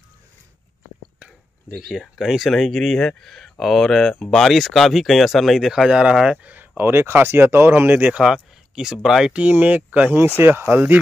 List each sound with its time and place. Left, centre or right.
1.8 s speech: centre; by 6.7 s right
6.8 s speech: right
8.2 s speech: centre
9.3 s speech: centre
10.1 s speech: right